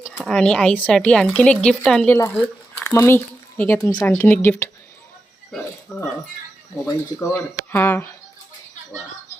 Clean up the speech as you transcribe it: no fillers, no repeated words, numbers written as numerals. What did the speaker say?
आणि आईसाठी आणखीन एक गिफ्ट आणलेलं आहे. मम्मी, हे घ्या तुमचं आणखीन एक गिफ्ट. मोबाईलचे कवर. हां.